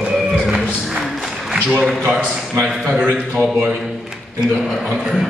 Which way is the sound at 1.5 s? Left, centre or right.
Right.